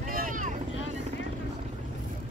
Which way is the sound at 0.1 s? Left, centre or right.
Right.